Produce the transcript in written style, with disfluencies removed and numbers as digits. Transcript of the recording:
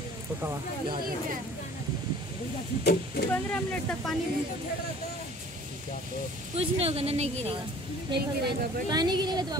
15 minute तक पानी। कुछ नहीं होगा ना, नहीं गिरेगा। नहीं गिरेगा, पानी गिरेगा तो।